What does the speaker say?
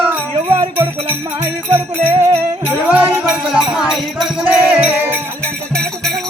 ఎవరి కొడుకులమ్మా ఈ కొడుకులే. ఎవరి కొడుకులమ్మా ఈ కొడుకులే. అల్లంటే తాటు.